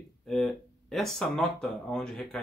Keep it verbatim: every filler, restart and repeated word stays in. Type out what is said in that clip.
É, essa nota onde recai